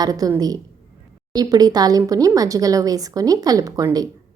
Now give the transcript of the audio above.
జారుతుంది. ఇప్పుడు ఈ తాలింపుని మజ్జిగలో వేసుకొని కలుపుకోండి.